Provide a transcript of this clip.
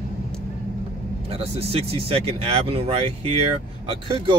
Now that's the 62nd Avenue right here. I could go